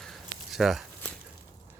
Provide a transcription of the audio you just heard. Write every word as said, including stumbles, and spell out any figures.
자.